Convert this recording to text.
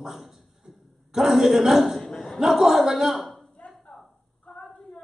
Mind. Can I hear amen? Amen. Now go ahead right now. Get up. Call to your